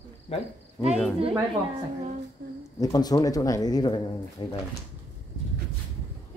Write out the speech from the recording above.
Đấy. Bây giờ Mái vòm sạch. Đi con xuống đến chỗ này đi rồi thầy về.